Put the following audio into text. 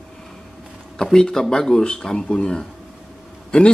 Tapi tetap bagus lampunya. Ini.